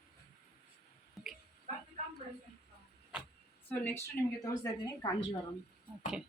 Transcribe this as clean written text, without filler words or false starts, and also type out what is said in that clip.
So next ನಿಮಗೆ ತೋರಿಸ್ತಾ ಇದ್ದೀನಿ ಕಾಂಜೀವರಂ. ಓಕೆ.